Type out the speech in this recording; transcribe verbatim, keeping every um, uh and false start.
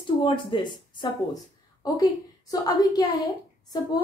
Towards this, suppose. Okay, so अभी क्या है, सपोज।